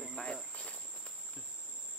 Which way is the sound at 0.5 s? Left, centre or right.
Left.